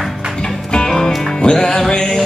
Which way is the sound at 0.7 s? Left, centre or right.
Left.